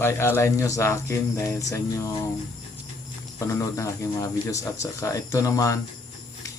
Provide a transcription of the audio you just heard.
Ay alay nyo sa akin dahil sa inyong panonood ng aking mga videos. At saka ito naman.